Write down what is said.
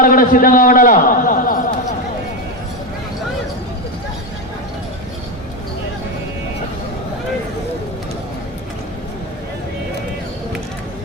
కూడా సిద్ధంగా ఉండాలా.